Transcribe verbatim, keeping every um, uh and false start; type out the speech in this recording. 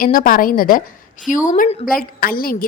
എന്ന് പറയുന്നത് human blood അല്ലെങ്കിൽ.